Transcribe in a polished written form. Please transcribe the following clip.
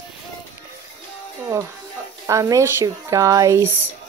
Oh, I miss you guys.